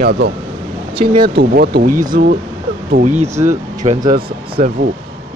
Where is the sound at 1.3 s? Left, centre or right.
Right.